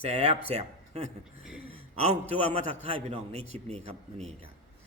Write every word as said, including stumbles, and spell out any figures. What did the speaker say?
ซ่บแซ่บ เอาถือว่ามาทักทายพี่น้องในคลิปนี้ครับมื้อนี้ครับ